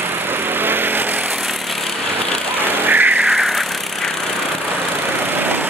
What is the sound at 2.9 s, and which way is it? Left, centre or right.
Music, right.